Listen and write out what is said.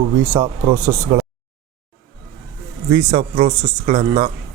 Visa ಪ್ರೋಸೆಸ್ಗಳನ್ನು.